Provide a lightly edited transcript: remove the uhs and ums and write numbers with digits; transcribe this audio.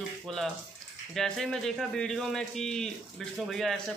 खोला। जैसे ही मैं देखा वीडियो में कि विष्णु भैया ऐसे।